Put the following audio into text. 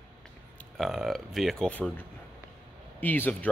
vehicle for ease of